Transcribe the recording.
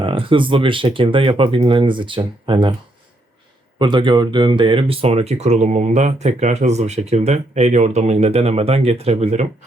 Hızlı bir şekilde yapabilmeniz için hani burada gördüğüm değeri bir sonraki kurulumumda tekrar hızlı bir şekilde el yordamıyla denemeden getirebilirim.